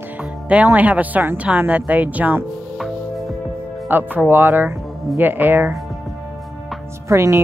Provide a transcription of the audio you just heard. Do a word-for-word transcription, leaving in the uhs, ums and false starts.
They only have a certain time that they jump up for water and get air. It's pretty neat.